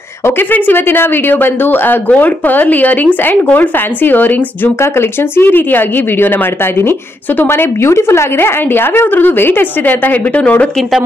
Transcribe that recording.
Okay friends, ಇವತ್ತಿನ video ಬಂದು gold pearl earrings and gold fancy earrings jhumka collections ಈ ರೀತಿಯಾಗಿ ವಿಡಿಯೋನ ಮಾಡ್ತಾ ಇದ್ದೀನಿ. ಸೊ ತುಂಬಾನೇ ಬ್ಯೂಟಿಫುಲ್ ಆಗಿದೆ. ಅಂಡ್ ಯಾವ್ಯಾವ್ದ್ರದ್ದು ವೇಟ್ ಎಷ್ಟಿದೆ ಅಂತ ಹೇಳ್ಬಿಟ್ಟು ನೋಡೋದಕ್ಕಿಂತ.